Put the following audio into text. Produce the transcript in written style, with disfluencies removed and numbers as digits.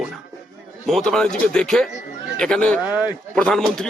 না। মমতা ব্যানার্জিকে দেখে এখানে প্রধানমন্ত্রী।